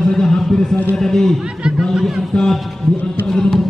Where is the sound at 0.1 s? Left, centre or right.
Centre.